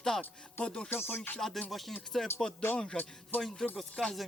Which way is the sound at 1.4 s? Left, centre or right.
Centre.